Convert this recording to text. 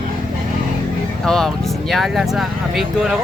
Oh, gisinyalan sa amigo na ko.